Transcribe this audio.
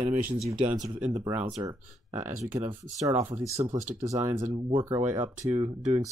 Animations you've done sort of in the browser as we kind of start off with these simplistic designs and work our way up to doing